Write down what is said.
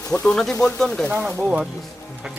ખોટું નથી બોલતો ને કઈ? ના ના, બહુ સાચું.